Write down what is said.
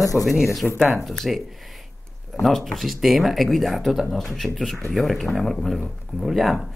Può avvenire soltanto se il nostro sistema è guidato dal nostro centro superiore, chiamiamolo come vogliamo.